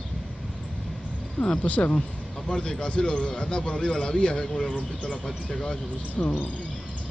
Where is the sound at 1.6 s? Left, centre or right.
Left.